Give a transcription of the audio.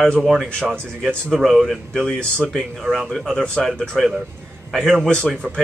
Fires a warning shot as he gets to the road, and Billy is slipping around the other side of the trailer. I hear him whistling for